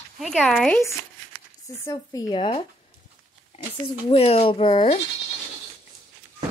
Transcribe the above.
Hey guys, this is Sophia. This is Wilbur.